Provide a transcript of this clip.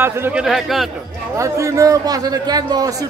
Sinuquinha do Recanto. Aqui não, parceiro, aqui é nosso.